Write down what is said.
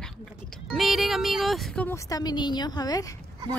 Un ratito. Miren, amigos, cómo está mi niño. A ver.